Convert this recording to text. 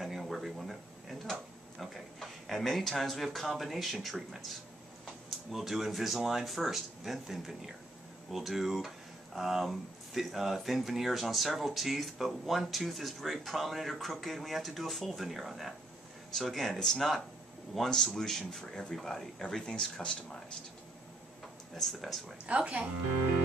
On where we want to end up. Okay. And many times we have combination treatments. We'll do Invisalign first, then thin veneer. We'll do thin veneers on several teeth, but one tooth is very prominent or crooked, and we have to do a full veneer on that. So again, it's not one solution for everybody. Everything's customized. That's the best way. Okay.